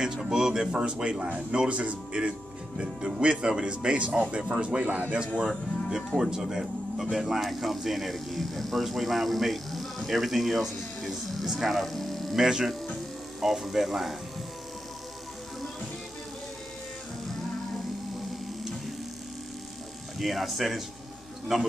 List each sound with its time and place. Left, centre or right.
0.0 s a sound: centre
0.7 s a man's voice: right
5.5 s speech: centre
12.4 s speech: centre
20.2 s speech: centre